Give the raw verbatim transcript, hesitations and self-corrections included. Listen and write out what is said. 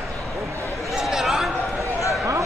You see that arm? Huh?